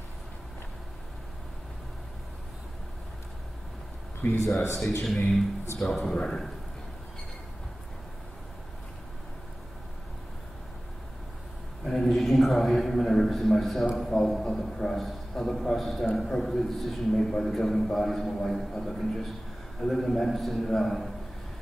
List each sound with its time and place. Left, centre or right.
4.2 s speech: left
5.0 s a man's voice: centre
11.8 s a man's voice: centre